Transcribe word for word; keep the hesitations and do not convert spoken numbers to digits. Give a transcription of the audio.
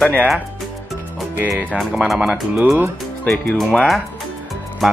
Ya. Oke, jangan kemana-mana dulu, stay di rumah.